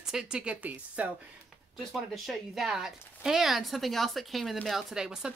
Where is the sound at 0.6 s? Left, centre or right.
Right.